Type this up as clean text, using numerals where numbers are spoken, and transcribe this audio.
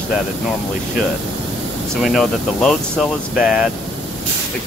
That it normally should. So we know that the load cell is bad. The